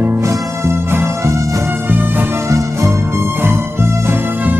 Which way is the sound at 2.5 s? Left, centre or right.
Right.